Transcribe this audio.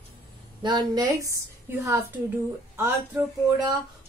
Now next you have to do Arthropoda.